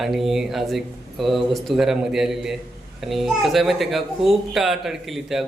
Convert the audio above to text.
आणि आज एक वस्तू घरामध्ये आलेली आहे. आणि कसं आहे माहिती आहे का, खूप टाळाटाळ केली त्या.